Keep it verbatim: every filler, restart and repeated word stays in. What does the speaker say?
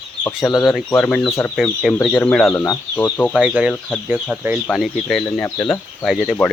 पक्षाला जर रिक्वायरमेंटनुसार पे टेम्परेचर मिळालं ना, तो तो काय करेल, खाद्य खात राहील, पाणी पित राहील आणि आपल्याला पाहिजे ते बॉडी.